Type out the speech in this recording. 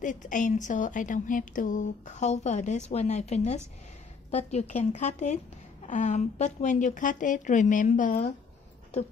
Its end so I don't have to cover this when I finish. But you can cut it. But when you cut it, remember to